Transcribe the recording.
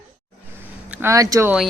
આ જો.